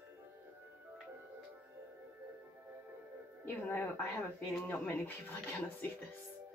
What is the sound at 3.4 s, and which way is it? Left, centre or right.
Speech, left.